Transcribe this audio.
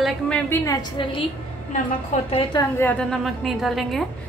पालक में भी नेचुरली नमक होता है तो हम ज़्यादा नमक नहीं डालेंगे।